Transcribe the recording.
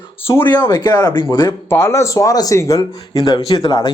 சூர்யா வைக்கிறார் அப்படிங்கும்போது பல சுவாரஸ்யங்கள் இந்த விஷயத்தில் அடங்கி.